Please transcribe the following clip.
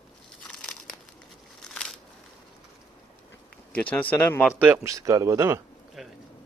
Geçen sene Mart'ta yapmıştık galiba, değil mi? Evet.